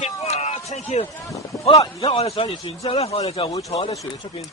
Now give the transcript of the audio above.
哇，thank you。好啦，而家我哋上完船之後咧，我哋就會坐喺啲船出邊。